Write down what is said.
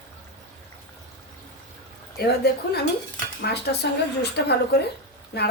এবার দেখুন আমি মাছটার সঙ্গে জুসটা ভালো করে।